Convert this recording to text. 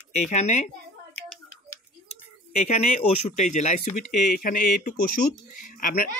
এখানে এখানে ওষুধটা, এই যে লাইসোভিট, এখানে এইটুকু ওষুধ আপনার।